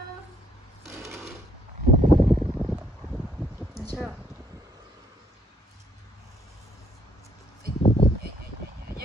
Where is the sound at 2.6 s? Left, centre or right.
Centre.